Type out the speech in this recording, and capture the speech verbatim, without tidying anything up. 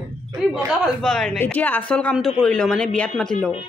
তুমি বগা ভাল পোৱা কাৰণে। এতিয়া আচল কামটো কৰি লওঁ, মানে বিয়াত মাতি লওঁ।